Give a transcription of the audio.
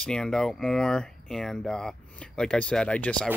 Stand out more. And like I said, I